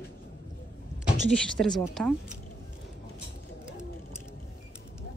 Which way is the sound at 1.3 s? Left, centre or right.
Centre.